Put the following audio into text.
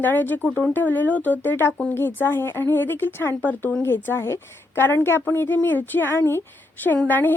जे कुटून ठेवलेलं होतं ते टाकून घ्यायचं आहे आणि हे देखील छान परतवून घ्यायचं आहे, कारण की आपण इथे मिरची आणि शेंगदाणे.